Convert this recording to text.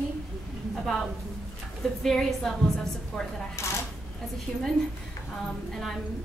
About the various levels of support that I have as a human, and I'm